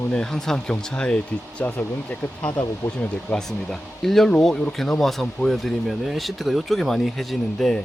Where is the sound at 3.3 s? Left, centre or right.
Centre.